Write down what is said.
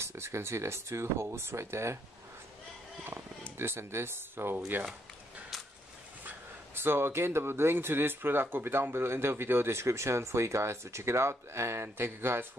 As you can see, there's two holes right there, this and this. So yeah. So again, the link to this product will be down below in the video description for you guys to check it out. And thank you guys for